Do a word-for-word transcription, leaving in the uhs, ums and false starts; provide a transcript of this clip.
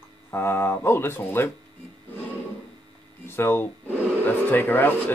Uh, oh, this one will do. So let's take her out.